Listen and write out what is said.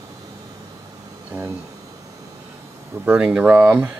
And we're burning the ROM.